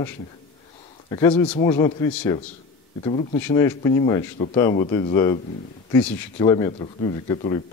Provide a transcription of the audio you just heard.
Оказывается, можно открыть сердце. И ты вдруг начинаешь понимать, что там вот за тысячи километров люди, которые